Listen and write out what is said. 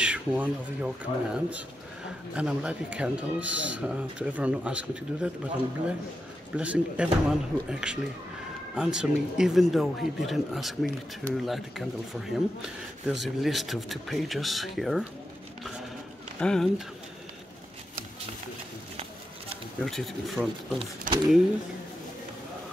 One of your commands, and I'm lighting candles to everyone who asked me to do that, but I'm blessing everyone who actually answered me, even though he didn't ask me to light a candle for him. There's a list of 2 pages here, and here it is in front of me.